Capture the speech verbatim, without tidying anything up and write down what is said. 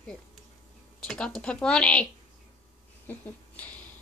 Here, take out the pepperoni.